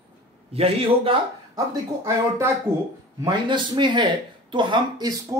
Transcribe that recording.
यही होगा। अब देखो आयोटा को माइनस में है तो हम इसको